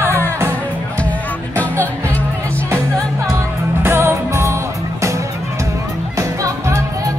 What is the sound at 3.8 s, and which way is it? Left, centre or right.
Music, right.